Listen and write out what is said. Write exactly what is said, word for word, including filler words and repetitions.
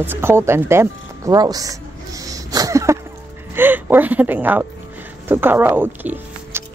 It's cold and damp. Gross. We're heading out to karaoke.